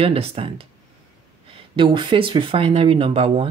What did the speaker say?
You understand? They will face refinery number 1.